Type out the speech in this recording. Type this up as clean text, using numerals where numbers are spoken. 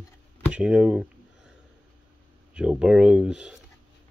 Chino, Joe Burrows.